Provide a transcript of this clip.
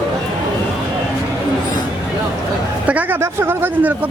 তা কাকা ব্যবসা করে কয়দিন ধরে? কত?